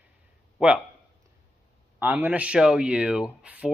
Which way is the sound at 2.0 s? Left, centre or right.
Centre.